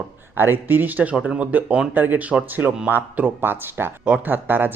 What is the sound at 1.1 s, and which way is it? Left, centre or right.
Speech, centre.